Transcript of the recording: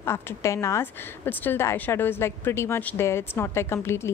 after 10 hours, but still the eyeshadow is like pretty much there. It's not like completely